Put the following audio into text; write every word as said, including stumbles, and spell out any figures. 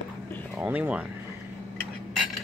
The only one.